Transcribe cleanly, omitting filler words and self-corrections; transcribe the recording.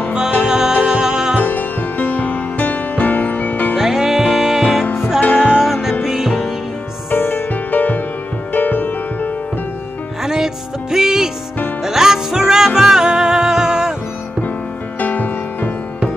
They found the peace, and it's the peace that lasts forever.